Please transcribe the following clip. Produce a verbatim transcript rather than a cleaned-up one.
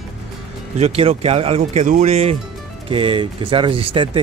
Yo quiero que algo que dure, que, que sea resistente.